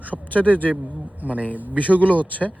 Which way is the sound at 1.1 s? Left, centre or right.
Right.